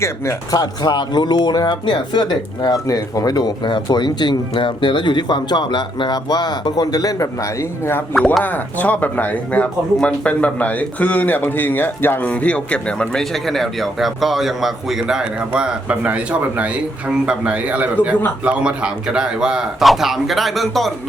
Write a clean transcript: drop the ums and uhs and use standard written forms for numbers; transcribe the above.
ก็บเนี่ยขาดขาดรูๆนะครับเนี่ยเสื้อเด็กนะครับเนี่ยผมให้ดูนะครับสวยจริงๆนะครับเนี่ยแล้วอยู่ที่ความชอบแล้วนะครับว่าบางคนจะเล่นแบบไหนนะครับหรือว่าชอบแบบไหนนะครับมันเป็นแบบไหนคือเนี่ยบางทีอย่างเงี้ยอย่างที่เขาเก็บเนี่ยมันไม่ใช่แค่แนวเดียวนะครับก็ยังมาคุยกันได้นะครับว่าแบบไหนชอบแบบไหนทางแบบไหนอะไรแบบเนี้ยเรามาถามกันได้ว่าสอบถามก็ได้เบื้องต้น